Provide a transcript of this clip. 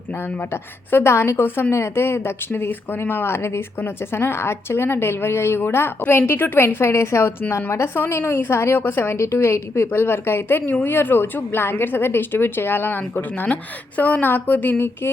అనమాట. సో దానికోసం నేనైతే దక్షిణ తీసుకొని మా వారిని తీసుకొని వచ్చేసాను. యాక్చువల్గా నా డెలివరీ అయ్యి కూడా 20 to 25 days అవుతుంది అనమాట. సో నేను ఈసారి ఒక 70 to 80 people వరకు అయితే న్యూ ఇయర్ రోజు బ్లాంకెట్స్ అయితే డిస్ట్రిబ్యూట్ చేయాలని అనుకుంటున్నాను. సో నాకు దీనికి